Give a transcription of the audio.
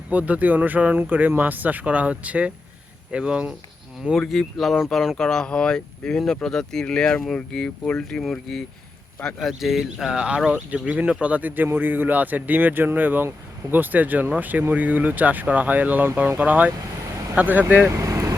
পদ্ধতি অনুসরণ করে মাছ চাষ করা হচ্ছে এবং মুরগি লালন পালন করা হয়। বিভিন্ন প্রজাতির লেয়ার মুরগি, পোলট্রি মুরগি, যে আরও যে বিভিন্ন প্রজাতির যে মুরগিগুলো আছে ডিমের জন্য এবং গোস্তের জন্য, সেই মুরগিগুলো চাষ করা হয়, লালন পালন করা হয়। সাথে সাথে।